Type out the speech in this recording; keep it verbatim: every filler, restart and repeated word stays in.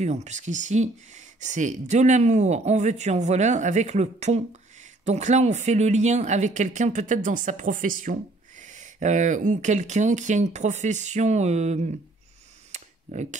Puisqu'ici, c'est de l'amour, en veux-tu, en voilà, avec le pont. Donc là, on fait le lien avec quelqu'un peut-être dans sa profession, euh, ou quelqu'un qui a une profession euh, qui